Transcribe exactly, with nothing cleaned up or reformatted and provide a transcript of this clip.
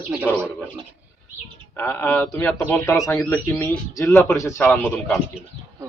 बरोबर बरोबर. आ- आ, तुम्ही आता बोलताना सांगितलं की मी जिल्हा परिषद शाळांमधून काम केलं. हो.